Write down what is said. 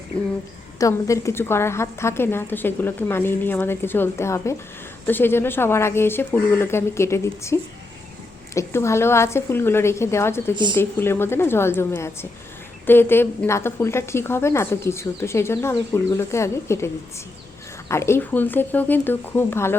তো আমাদের কিছু করার হাত থাকে না, তো সেগুলোকে মানিয়ে নিয়ে আমাদেরকে চলতে হবে। তো সেই জন্য সবার আগে এসে ফুলগুলোকে আমি কেটে দিচ্ছি। একটু ভালো আছে ফুলগুলো রেখে দেওয়া যেত, কিন্তু এই ফুলের মধ্যে না জল জমে আছে, তো এতে না তো ফুলটা ঠিক হবে না তো কিছু। তো সেই জন্য আমি ফুলগুলোকে আগে কেটে দিচ্ছি। আর এই ফুল থেকেও কিন্তু খুব ভালো।